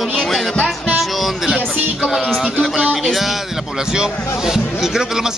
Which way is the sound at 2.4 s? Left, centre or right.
Centre.